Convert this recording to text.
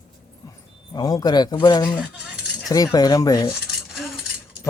શું કરે ખબર હે તમને? ફ્રી ફાયર રમે.